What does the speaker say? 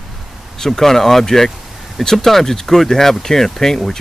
Some kind of object. And sometimes it's good to have a can of paint with